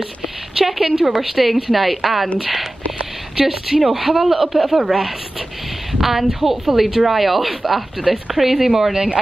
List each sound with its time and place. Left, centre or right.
0.6 s speech: centre
1.2 s a woman's voice: centre
8.9 s speech: right